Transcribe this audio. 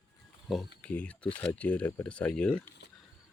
Okey, itu saja daripada saya.